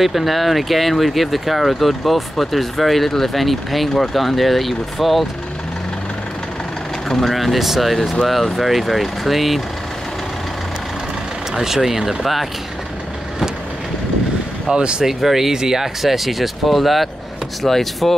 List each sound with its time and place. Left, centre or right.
0.0 s speech: centre
7.1 s speech: centre
7.3 s speech: centre
11.5 s speech: centre
14.7 s speech: right
15.0 s speech: centre
15.5 s speech: right
15.8 s speech: centre
17.6 s speech: centre